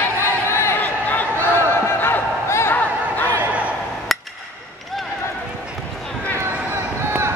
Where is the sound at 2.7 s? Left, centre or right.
Left.